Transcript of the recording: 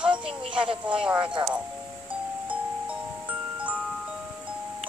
Hoping we had a boy or a girl.